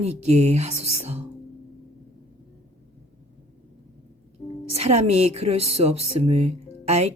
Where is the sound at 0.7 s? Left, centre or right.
Right.